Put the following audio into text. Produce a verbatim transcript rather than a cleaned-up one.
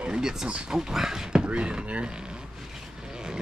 Gonna get some, oh, right in there.